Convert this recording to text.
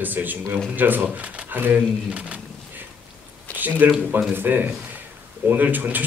진구 형 혼자서 하는 씬들을 못 봤는데 오늘 전체.